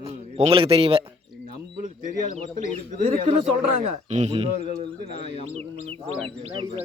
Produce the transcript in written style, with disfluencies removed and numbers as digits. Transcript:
உங்களுக்கு தெரியவே? நம்மளுக்கு தெரியாது, மொத்தம் இருக்குது இருக்குன்னு சொல்றாங்க. முன்னோர்கள் வந்து நான் நம்மளுக்கு முன்ன.